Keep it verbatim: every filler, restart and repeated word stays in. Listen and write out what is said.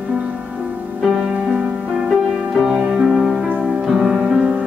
(no speech)